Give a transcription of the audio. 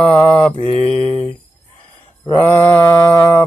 Rabbi, Rabbi.